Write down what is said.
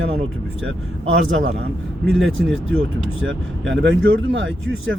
Yanan otobüsler, arızalanan, milletin irttiği otobüsler. Yani ben gördüm ha, 200 sefer.